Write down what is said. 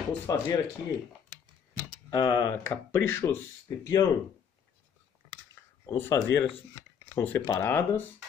Vamos fazer aqui caprichos de peão. Vamos fazer, são separadas.